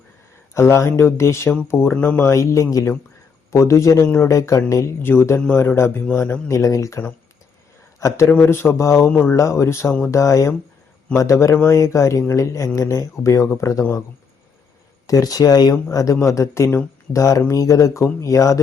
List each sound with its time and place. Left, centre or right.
0.5 s speech: left
2.2 s a man's voice: left
9.0 s speech: centre
9.3 s speech: left
15.0 s speech: left